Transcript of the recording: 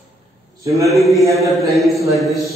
Similarly, we have the triangles like this.